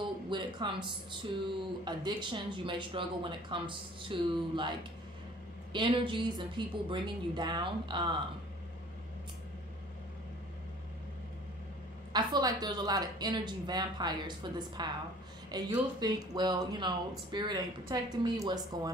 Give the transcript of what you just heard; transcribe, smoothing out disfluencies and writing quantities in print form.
When it comes to addictions. You may struggle when it comes to like energies and people bringing you down. I feel like there's a lot of energy vampires for this pile. And you'll think, well, you know, spirit ain't protecting me. What's going